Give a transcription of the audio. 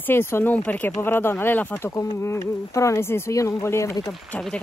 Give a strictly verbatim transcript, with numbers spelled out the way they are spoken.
Senso non perché povera donna, lei l'ha fatto con... però nel senso io non volevo, cioè, avete